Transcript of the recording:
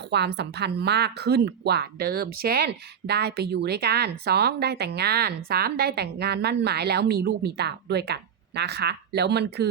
ความสัมพันธ์มากขึ้นกว่าเดิม เช่น ได้ไปอยู่ด้วยกัน 2 ได้แต่งงาน 3 ได้แต่งงานมั่นหมายแล้วมีลูกมีเต้าด้วยกันนะคะ แล้วมันคือ